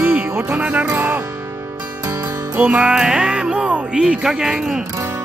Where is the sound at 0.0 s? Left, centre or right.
Right.